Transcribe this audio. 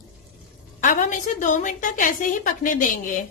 अब हम इसे 2 मिनट तक ऐसे ही पकने देंगे।